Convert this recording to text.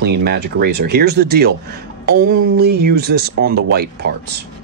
Magic Eraser. Here's the deal. Only use this on the white parts.